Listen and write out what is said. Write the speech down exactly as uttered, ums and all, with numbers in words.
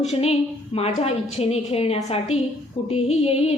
भूषणे माझ्या इच्छेने खेळण्यासाठी कुठेही येईल.